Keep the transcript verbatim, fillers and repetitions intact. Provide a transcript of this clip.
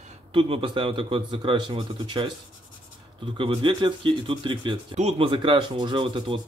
Тут мы поставим вот так вот, закрасим вот эту часть. Тут как бы две клетки и тут три клетки. Тут мы закрашиваем уже вот эту вот.